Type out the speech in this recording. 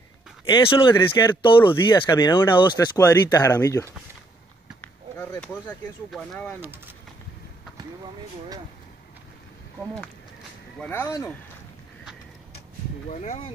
Eso es lo que tenés que hacer todos los días, caminar una, dos, tres cuadritas, Jaramillo. Haga reposa aquí en su guanábano. Viejo amigo, vea. ¿Cómo? Su guanábano. Su guanábano.